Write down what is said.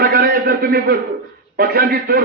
प्रकारे जर तुम्ही पक्षांची तोड.